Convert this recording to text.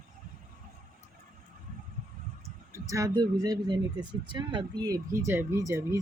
চা দিয়ে ভিজায় ভিজায় নিতেছি, চা দিয়ে ভিজায় ভিজায় ভিজায়।